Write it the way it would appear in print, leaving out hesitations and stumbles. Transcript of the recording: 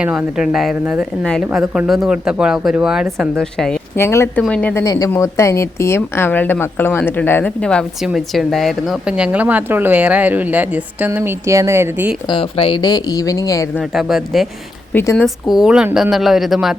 വന്നിട്ടുണ്ടായിരുന്നത്. എന്നാലും അത് കൊണ്ടുവന്ന് കൊടുത്തപ്പോൾ അവൾക്ക് ഒരുപാട് സന്തോഷമായി. ഞങ്ങളെത്തും മുന്നേ തന്നെ എന്റെ മൂത്ത അനിയത്തിയും അവളുടെ മക്കളും വന്നിട്ടുണ്ടായിരുന്നു. പിന്നെ വാപ്പച്ചിയും ഉമ്മച്ചിയും ഉണ്ടായിരുന്നു. അപ്പം ഞങ്ങൾ മാത്രമേ ഉള്ളൂ, വേറെ ആരുമില്ല. ജസ്റ്റ് ഒന്ന് മീറ്റ് ചെയ്യാമെന്ന് കരുതി. ഫ്രൈഡേ ഈവനിങ് ആയിരുന്നു കേട്ടോ ബർത്ത്ഡേ. പിറ്റേന്ന് സ്കൂളുണ്ടെന്നുള്ള ഒരിത് മാത്രം.